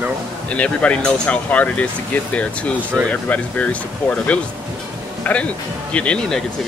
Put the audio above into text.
And everybody knows how hard it is to get there too, so everybody's very supportive. I didn't get any negativity.